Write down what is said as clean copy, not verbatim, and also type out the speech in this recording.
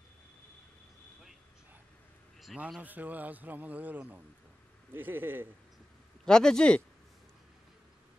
मानव सेवा आश्रममा गइरहनुहुन्छ। राधेजी।